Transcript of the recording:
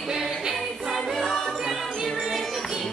Anytime at all, down here in the deep.